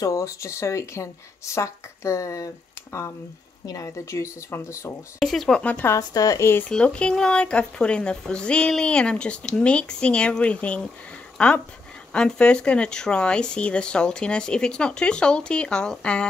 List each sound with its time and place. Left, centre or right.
0.0 s speech: left
3.6 s speech: left
4.5 s speech: left
5.2 s speech: centre
5.6 s speech: left
5.9 s speech: left
6.7 s speech: centre